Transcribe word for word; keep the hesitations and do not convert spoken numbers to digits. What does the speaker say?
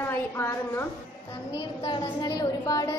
മാറുന്നു. തണ്ണീർത്തടങ്ങളിൽ ഒരുപാട്.